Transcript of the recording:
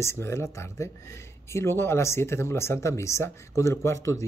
6:30 de la tarde. Y luego a las 7 tenemos la Santa Misa con el cuarto día.